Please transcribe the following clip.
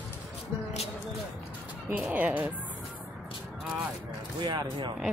Yes. All right, man. We out of here.